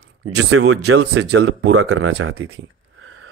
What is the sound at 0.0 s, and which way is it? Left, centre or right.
Speech, right.